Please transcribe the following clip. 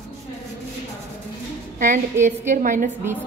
And a square minus b.